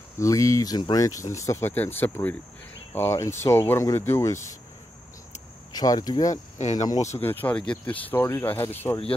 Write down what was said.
leaves and branches and stuff like that and separate it. And so what I'm going to do is try to do that, and I'm also going to try to get this started. I had it started yesterday.